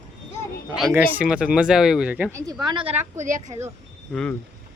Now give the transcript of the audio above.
અગાસીમાં તો મજા આવે એવું છે કેમ? અહીંથી ભાવનગર આખું દેખાય જો.